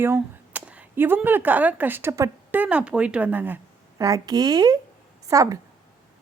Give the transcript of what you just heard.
இவங்களுக்காக கஷ்டப்பட்டு நான் போயிட்டு வந்தேங்க. ராக்கி சாப்பிடு.